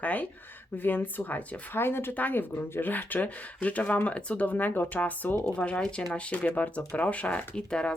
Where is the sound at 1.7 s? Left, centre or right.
Left.